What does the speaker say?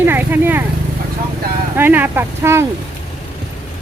ที่ไหนคะเนี่ย ปากช่องจ้า น้อยนาปากช่อง